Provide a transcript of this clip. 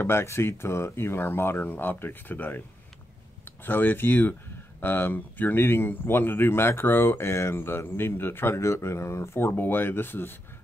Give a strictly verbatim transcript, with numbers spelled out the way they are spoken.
A back seat to even our modern optics today. So if you um, if you're needing wanting to do macro and uh, needing to try to do it in an affordable way, this is